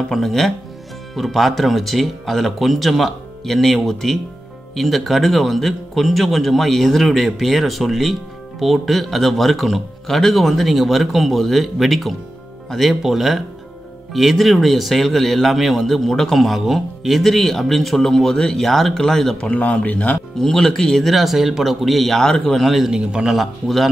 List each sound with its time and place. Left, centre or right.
0.1 s a man's voice: centre
19.3 s speech: left
20.3 s a man's voice: centre
22.8 s speech: centre
23.3 s a man's voice: centre